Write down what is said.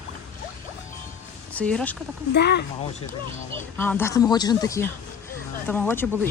Це іграшка така? Да. Тамагочі. А, да, тамагочі ж такі. Тамагочі були.